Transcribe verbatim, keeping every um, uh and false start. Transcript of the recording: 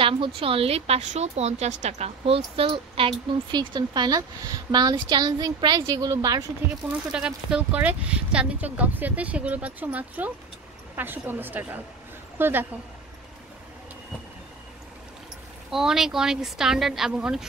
দাম হচ্ছে অনলি পাঁচশো পঞ্চাশ টাকা। হোলসেল একদম fixed and final, Bangladesh challenging price. যেগুলো বারোশো থেকে পনেরোশো টাকা সেল করে চাঁদনি চক গাউসিয়াতে, সেগুলো পাচ্ছ মাত্র পাঁচশো পঞ্চাশ টাকা। খুলে দেখো, অনেক অনেক স্ট্যান্ডার্ড এবং অনেক।